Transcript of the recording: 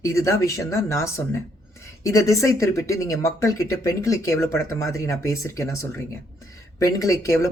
இதுதான் விஷயம் தான் நான் சொன்னேன். இதை திசை திருப்பிட்டு நீங்கள் மக்கள் கிட்ட பெண்களை கேவலப்படுத்த மாதிரி நான் பேசியிருக்கேன் நான் சொல்கிறீங்க. பெண்களை கேவல.